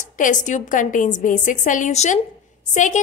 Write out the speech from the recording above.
Test tube contains basic solution. Second